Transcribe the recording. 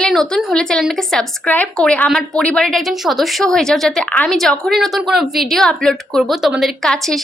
নতুন হলে চ্যানেলটাকে সাবস্ক্রাইব করে আমার পরিবারের একজন সদস্য হয়ে যাও, যাতে আমি যখনই নতুন কোনো ভিডিও আপলোড করব তোমাদের কাছে।